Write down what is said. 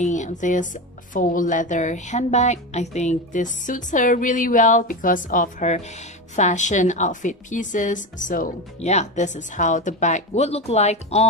This faux leather handbag, I think this suits her really well because of her fashion outfit pieces. So yeah, this is how the bag would look like on.